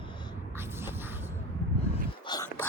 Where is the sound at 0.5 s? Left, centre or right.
Centre.